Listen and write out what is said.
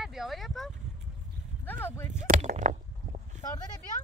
بیا ولی پا. نه، بو چی؟ تاردره بیا.